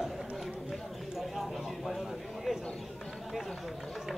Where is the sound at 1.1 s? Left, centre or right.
Centre.